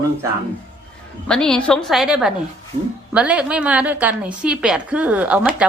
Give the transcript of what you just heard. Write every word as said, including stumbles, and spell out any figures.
หนึ่งสาม บัดนี้สงสัยได้บัดนี้ หืม บัดเลขไม่มาด้วยกันนี่สี่แปดคือเอามาจับ